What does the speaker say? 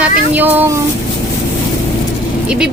Natin yung.